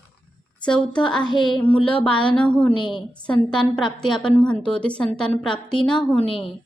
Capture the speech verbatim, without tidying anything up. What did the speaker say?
चौथं आहे मुलं बाळ न होणे, संतान प्राप्ती आपण म्हणतो ते संतान प्राप्ती न होणे.